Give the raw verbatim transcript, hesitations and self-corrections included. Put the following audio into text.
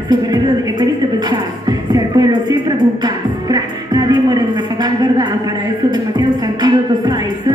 Superhéroe, ¿de qué peli te pensás? Si al pueblo siempre apuntás. Pra, nadie muere de una fatal verdad. Para eso demasiados antídotos hay.